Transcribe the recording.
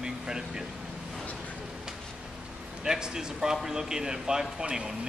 Credit bid. Next is a property located at 520 Oneida.